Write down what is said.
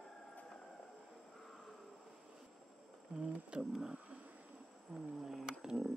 Tama.